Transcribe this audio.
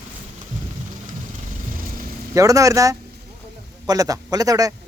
എവിടെ നിന്നാണ് വരുന്നത്? കൊല്ലത്താ. കൊല്ലത്തെവിടെ?